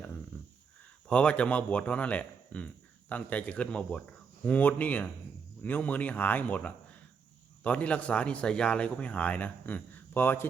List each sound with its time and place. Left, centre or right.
1.0 s speech: centre